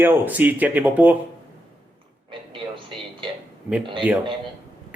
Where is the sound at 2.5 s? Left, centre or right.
Right.